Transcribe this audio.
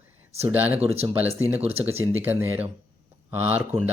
സുഡാനെക്കുറിച്ചും പലസ്തീനെക്കുറിച്ചൊക്കെ ചിന്തിക്കാൻ നേരം ആർക്കുണ്ടാവും?